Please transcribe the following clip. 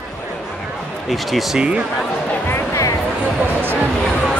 HTC.